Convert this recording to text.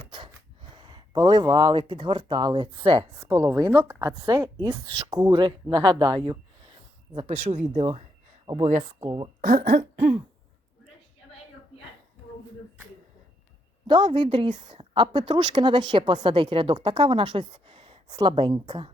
Поливали, підгортали. Це з половинок, а це із шкури, нагадаю. Запишу відео обов'язково. Вже щавель опять скоро буде в. Да, відріс. А петрушки треба ще посадити рядок. Така вона щось слабенька.